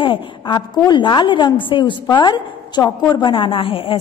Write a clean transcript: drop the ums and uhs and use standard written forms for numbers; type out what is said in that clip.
है, आपको लाल रंग से उस पर चौकोर बनाना है।